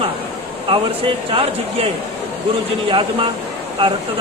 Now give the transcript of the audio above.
આ વર્ષે ચાર જગ્યાએ ગુરુજીની યાદમાં આ રક્તદાન.